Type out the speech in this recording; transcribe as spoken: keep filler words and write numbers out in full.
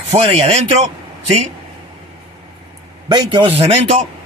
Fuera y adentro, ¿sí? veinte bolsas de cemento.